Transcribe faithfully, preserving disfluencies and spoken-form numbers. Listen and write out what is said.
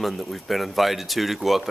That we've been invited to to go up.